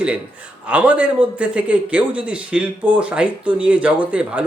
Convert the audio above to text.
আমাদের মধ্যে থেকে কেউ যদি শিল্প সাহিত্য নিয়ে জগতে ভালো।